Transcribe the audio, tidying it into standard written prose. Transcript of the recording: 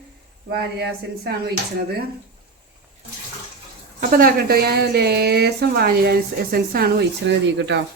Vanilla essence ആണ് ഒഴിച്ചത്. അപ്പോൾ ഇതാക്കട്ടോ, ഞാൻ ലേസം വാനില എസൻസ് ആണ് ഒഴിച്ചത് ഇതിൽ കേട്ടോ.